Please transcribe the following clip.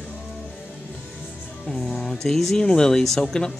Aw, Daisy and Lily soaking up